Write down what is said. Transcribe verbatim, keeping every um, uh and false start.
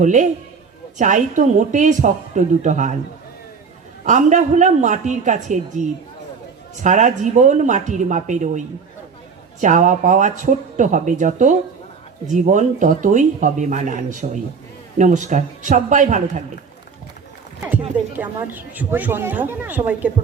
হলে চাই তো মোটে শক্ত দুটো হাল। আমরা হলাম মাটির কাছে জীব, সারা জীবন মাটির মাপে রই। চাওয়া পাওয়া ছোট্ট হবে যত, জীবন ততই হবে মানানসই। নমস্কার, সবাই ভালো থাকবে। অতিথিদেরকে আমার শুভ সন্ধ্যা, সবাইকে।